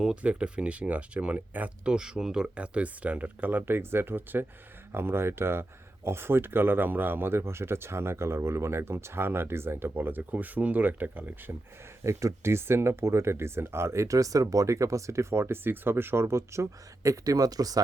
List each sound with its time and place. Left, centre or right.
0.0 s speech: centre
12.0 s speech: right